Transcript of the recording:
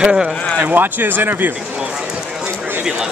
And watch his interview.